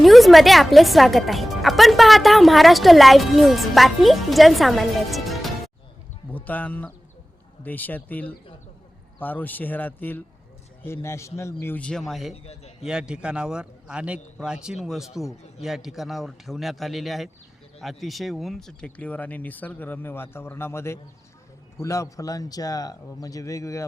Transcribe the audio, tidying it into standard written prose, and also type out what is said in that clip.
न्यूजमध्ये आपले स्वागत आहे. आपण पाहत आहात महाराष्ट्र लाईव्ह न्यूज, बातमी जनसामान्याची. भूतान देशातील पारो शहरातील हे नॅशनल म्युझियम आहे. या ठिकाणावर अनेक प्राचीन वस्तू या ठिकाणावर ठेवण्यात आलेल्या आहेत. अतिशय उंच टेकडीवर आणि निसर्गरम्य वातावरणामध्ये फुलाफलांच्या म्हणजे वेगवेगळ्या.